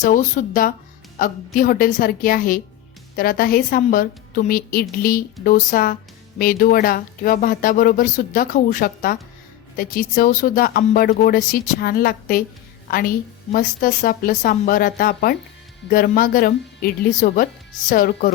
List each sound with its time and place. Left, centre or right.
0.0 s a woman's voice: left